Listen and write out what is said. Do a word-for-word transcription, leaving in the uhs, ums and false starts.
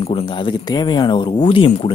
கொடுங்க, அதுக்கு தேவையான ஒரு ஊதியம் கொடுங்க.